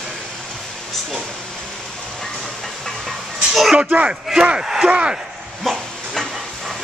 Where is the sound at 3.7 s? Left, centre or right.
Right.